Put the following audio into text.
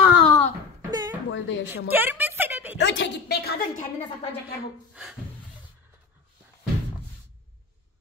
Ne? Bu evde yaşamam. Germesene beni. Öte git be kadın, kendine saklanacak yer bul.